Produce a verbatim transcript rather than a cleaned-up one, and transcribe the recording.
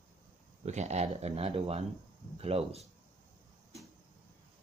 We can add another one, close.